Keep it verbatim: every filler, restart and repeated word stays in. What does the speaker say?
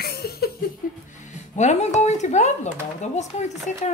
What am I going to babble about? I was going to sit there.